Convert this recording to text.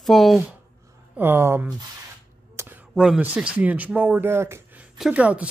Full. Run the 60-inch mower deck. Took out the